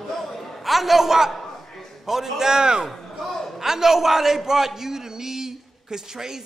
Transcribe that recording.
I know why. Hold it down. I know why they brought you to me, cause Trey's